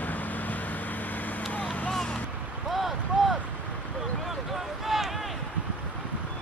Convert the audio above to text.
Пас, пас!